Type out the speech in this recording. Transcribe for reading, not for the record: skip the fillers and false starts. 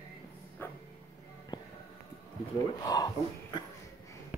You throw it? Oh.